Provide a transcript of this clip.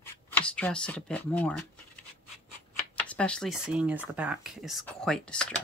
Distress it a bit more, especially seeing as the back is quite distressed.